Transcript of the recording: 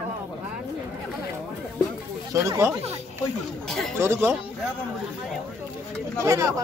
Sodu ko? Sodu ko?